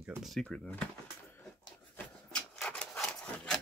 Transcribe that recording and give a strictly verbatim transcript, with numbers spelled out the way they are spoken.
Got the secret then.